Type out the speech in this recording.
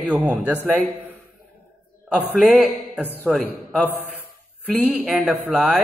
You home. Just like a flea and a fly.